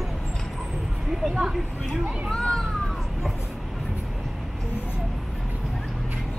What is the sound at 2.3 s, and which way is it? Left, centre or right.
Speech, centre.